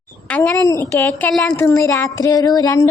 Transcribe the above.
അങ്ങനെ കേക്കെല്ലാം തിന്ന് രാത്രി ഒരു 2